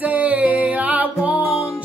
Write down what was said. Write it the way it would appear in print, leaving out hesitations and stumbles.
Day I want.